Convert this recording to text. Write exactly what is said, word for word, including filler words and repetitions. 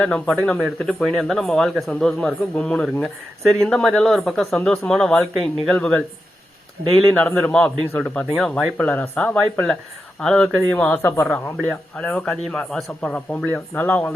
நம்ம பாட்டுக்கு நம்ம எடுத்துகிட்டு போயினே இருந்தால் நம்ம வாழ்க்கை சந்தோஷமா இருக்கும், கும்முன்னு இருக்குங்க. சரி, இந்த மாதிரியெல்லாம் ஒரு பக்கம் சந்தோஷமான வாழ்க்கை நிகழ்வுகள் டெய்லி நடந்துருமா அப்படின்னு சொல்லிட்டு பார்த்தீங்கன்னா வாய்ப்பில்லை ராசா, வாய்ப்பில்லை. அளவுக்கு அதிகமாக ஆசைப்படுற ஆம்பளையா, அளவுக்கு அதிகமாக ஆசைப்படுற பொம்பளையும் நல்லா.